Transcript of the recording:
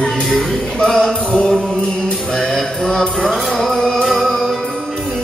หญิงบางคน แต่ความรัก